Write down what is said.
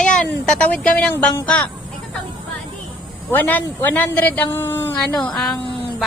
Ayan, tatawid kami ng bangka. Ay, tatawid pa, di. 100 ang ano, ang.